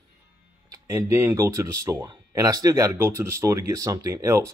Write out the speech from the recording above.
and then go to the store. And I still got to go to the store to get something else.